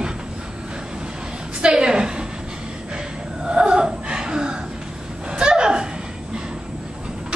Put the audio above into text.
Stay there.